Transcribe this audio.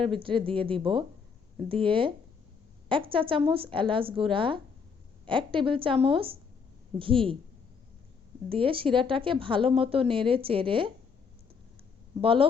ভিতরে দিয়ে দিব। দিয়ে 1 চা চামচ এলাচ গুঁড়া, 1 টেবিল চামচ ঘি দিয়ে শিরাটাকে ভালো মতো নেড়ে চেড়ে বলক।